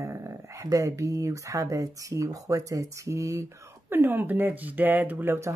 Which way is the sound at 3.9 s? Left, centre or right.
Right.